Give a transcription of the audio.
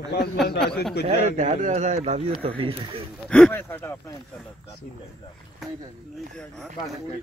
بس، بس، راشد کجا۔ لو you Taufiq. ساڈا اپنا انشاءاللہ۔